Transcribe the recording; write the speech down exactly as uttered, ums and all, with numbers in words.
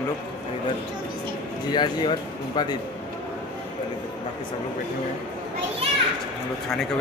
लोग इधर जीजा जी और रूपा दी, बाकी सब लोग बैठे हुए हैं। हम लोग खाने का।